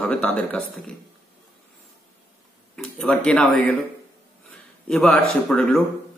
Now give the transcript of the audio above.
হবে তাদের কাছ থেকে। এবার কেনা হয়ে গেল, এবার সে প্রোডাক্টগুলো।